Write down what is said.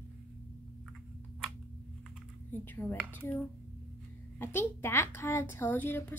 They turn red too. I think that kind of tells you the